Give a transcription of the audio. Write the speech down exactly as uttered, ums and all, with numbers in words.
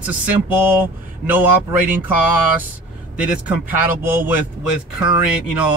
It's a simple, no operating costs, that it's compatible with, with current, you know,